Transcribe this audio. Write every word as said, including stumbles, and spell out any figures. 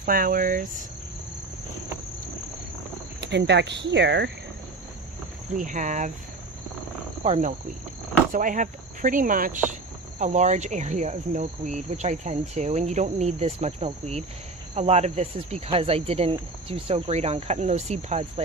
Flowers. And back here, we have our milkweed. So I have pretty much a large area of milkweed, which I tend to, and you don't need this much milkweed. A lot of this is because I didn't do so great on cutting those seed pods last.